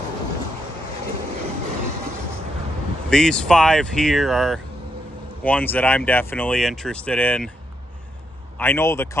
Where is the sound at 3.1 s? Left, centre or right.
Centre.